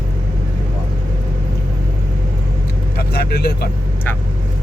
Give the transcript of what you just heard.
ขับซ้ายไปเรื่อยๆก่อน ครับ